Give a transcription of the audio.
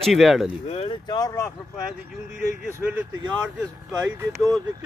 اچھی ویڑ والی۔ ویڑ 4 لکھ روپے دی جیوندی رہی، جس ویلے تیار، جس بھائی دے دوست دے۔